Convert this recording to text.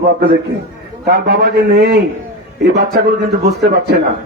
আপনাদেরকে, তার বাবা যে নেই, এই বাচ্চাগুলো কিন্তু বুঝতে পারছে না।